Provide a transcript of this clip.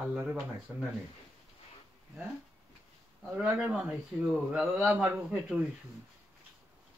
আল্লাহরে বানাইছইন না নি? হ্যাঁ? আল্লাহরে বানাইছি, ও আল্লাহ আমার উপরে থইছইন।